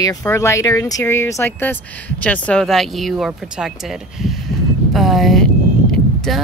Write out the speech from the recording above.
For lighter interiors like this, just so that you are protected. But it